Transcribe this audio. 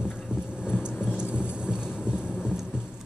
(no speech)